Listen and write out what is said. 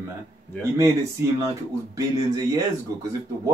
Man. Yeah. He made it seem like it was billions of years ago, because if the